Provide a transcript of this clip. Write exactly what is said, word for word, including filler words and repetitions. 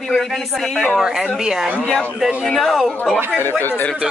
W A B C or N B N. Yep, then you know. And if there's, and if there's